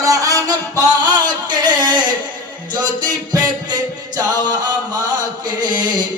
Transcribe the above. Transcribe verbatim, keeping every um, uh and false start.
কোরআন পাকে যদি পেতে চাও আমাকে।